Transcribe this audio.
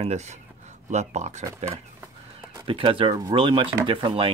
In this left box right there, because they're really much in different lanes.